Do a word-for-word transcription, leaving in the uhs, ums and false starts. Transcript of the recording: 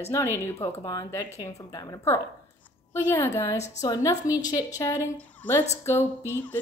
Is not a new Pokemon that came from Diamond and Pearl. But yeah, guys, so enough me chit-chatting. Let's go beat the